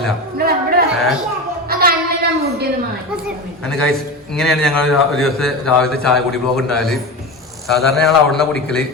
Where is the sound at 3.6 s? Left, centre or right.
Centre.